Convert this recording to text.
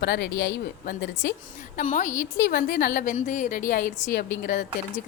ரெடியாகி வந்துருச்சு. நம்ம இட்லி வந்து நல்லா வெந்து ரெடி ஆயிடுச்சு அப்படிங்கிறத தெரிஞ்சுக்க.